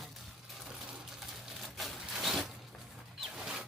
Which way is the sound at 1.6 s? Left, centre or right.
Centre.